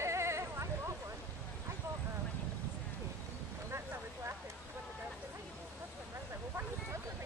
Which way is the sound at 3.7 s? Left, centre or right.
Right.